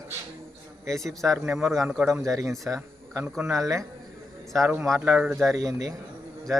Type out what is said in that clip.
ACP sir number కనుక్కోవడం జరిగింది sir. కనుక్కున్న వాళ్ళే సారు మాట్లాడడం జరిగింది.